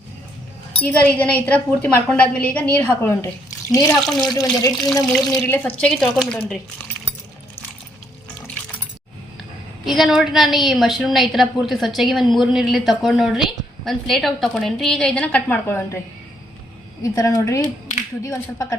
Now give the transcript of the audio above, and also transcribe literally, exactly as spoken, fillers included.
ಈಗ ಇದನ್ನು ಈ ಥರ ಪೂರ್ತಿ ಮಾಡ್ಕೊಂಡಾದ್ಮೇಲೆ ಈಗ ನೀರು ಹಾಕೊಳ್ಳೋಣ್ರಿ. ನೀರು ಹಾಕೊಂಡು ನೋಡ್ರಿ, ಒಂದು ಎರಡರಿಂದ ಮೂರು ನೀರಲ್ಲೇ ಸ್ವಚ್ಛಾಗಿ ತೊಳ್ಕೊಂಡ್ಬಿಡೋಣ್ರಿ. ಈಗ ನೋಡ್ರಿ, ನಾನು ಈ ಮಶ್ರೂಮ್ನ ಈ ಥರ ಪೂರ್ತಿ ಸ್ವಚ್ಛಾಗಿ ಒಂದು ಮೂರು ನೀರಲ್ಲಿ ತಗೊಂಡು ನೋಡ್ರಿ, ಒಂದು ಪ್ಲೇಟ್ ಹೋಗಿ ತೊಗೊಂಡೇನ್ರಿ. ಈಗ ಇದನ್ನು ಕಟ್ ಮಾಡ್ಕೊಳ್ಳೋಣ್ರಿ. ಈ ಥರ ನೋಡ್ರಿ, ಈ ತುದಿ ಒಂದು ಸ್ವಲ್ಪ ಕಟ್.